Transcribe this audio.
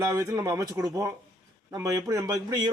எல்லா விதத்திலும் நம்ம அமைச்சு கொடுப்போம். நம்ம எப்படி.